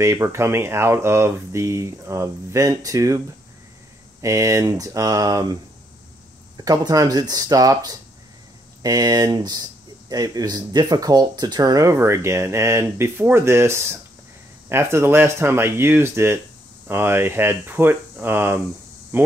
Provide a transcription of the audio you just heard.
Vapor coming out of the vent tube, and a couple times it stopped, and it was difficult to turn over again. And before this, after the last time I used it, I had put more